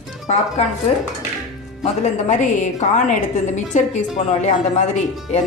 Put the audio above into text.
பாப்கார்னுக்கு முதல்ல இந்த மாதிரி கார்ன் எடுத்து இந்த மிக்சருக்கு யூஸ் பண்ணுவோம் இல்லையா, அந்த மாதிரி.